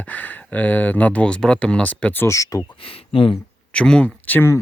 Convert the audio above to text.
На двох з братом у нас 500 штук. Ну, чому, чим